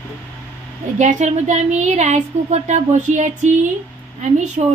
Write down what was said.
গ্যাসের মধ্যে আমি রাইস কুকারটা বসিয়েছি। আমি।